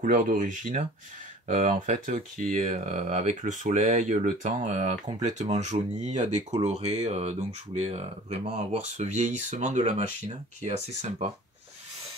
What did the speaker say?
Couleur d'origine, en fait, qui est avec le soleil, le temps, a complètement jauni, a décoloré. Donc je voulais vraiment avoir ce vieillissement de la machine qui est assez sympa.